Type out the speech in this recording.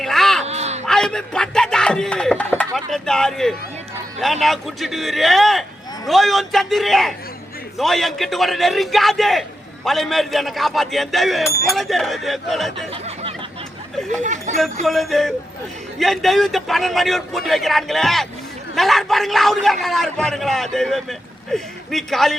பட்டதாரி பட்டதாரி ஏன்டா குடிச்சிட்டு நோய் வந்து சந்திரு, நோய் என்கிட்ட கூட நெருங்காது. பழைய மாரி என்னை காப்பாத்தி என் தெய்வம், என் குல தெய்வம், என் குல தெய்வம், என் குல தெய்வம், என் தெய்வத்தை 12 மணி ஒரு பூட்டி வைக்கிறாங்களே. நல்லா இருப்பாருங்களா அவனுங்க? நல்லா இருப்பாருங்களா தெய்வமே? நீ காலையில.